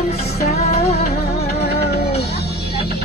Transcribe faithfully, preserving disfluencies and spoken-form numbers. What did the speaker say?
Sao.